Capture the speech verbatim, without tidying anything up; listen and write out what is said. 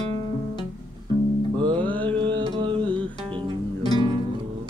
(no speech)